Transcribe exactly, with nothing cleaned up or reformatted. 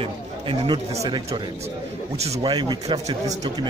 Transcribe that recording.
And not the selectorate, which is why we crafted this document.